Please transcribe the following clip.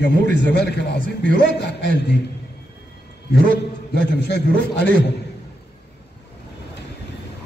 جمهور الزمالك العظيم بيرد على العيال دي، بيرد دلوقتي أنا شايف بيرد عليهم.